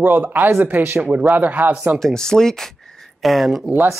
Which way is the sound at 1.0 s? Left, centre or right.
Centre.